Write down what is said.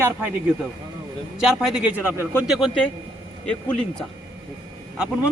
चार फायदे घेतो, चार फायदे घ्यायचे आहेत आपल्याला. कोणते कोणते? एक कुलिंगचा आपण.